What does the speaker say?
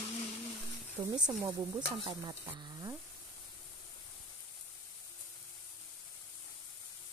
Tumis semua bumbu sampai matang.